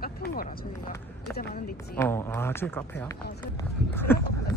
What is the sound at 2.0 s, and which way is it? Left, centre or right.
Speech, centre.